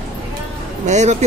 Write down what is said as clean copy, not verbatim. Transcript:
Mahirap.